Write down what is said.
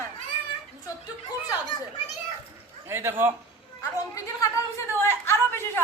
সত্যি খুব স্বাদ হয়েছে। এই দেখো। আর অম্পিতির কাঁঠাল বিছে দেওয়া আরো বেশি স্বাদ।